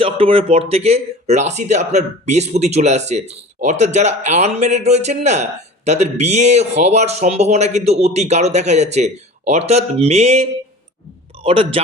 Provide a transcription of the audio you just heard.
অক্টোবরের পর থেকে রাশিতে আপনার বৃহস্পতি চলে আসছে। অর্থাৎ যারা আনম্যারিড রয়েছেন না, তাদের বিয়ে হওয়ার সম্ভাবনা কিন্তু অতি গাঢ় দেখা যাচ্ছে। অর্থাৎ মেয়ে, অর্থাৎ।